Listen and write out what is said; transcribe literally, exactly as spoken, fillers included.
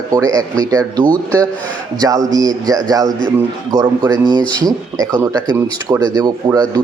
করে এক লিটার দুধ জাল দিয়ে জাল গরম করে নিয়েছি। এখন ওটাকে মিক্সড করে দেবো পুরো দুধ।